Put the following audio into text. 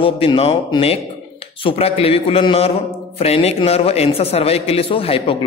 Of the nerve neck, supraclavicular nerve, phrenic nerve, ansa cervicalis और hypoglossal.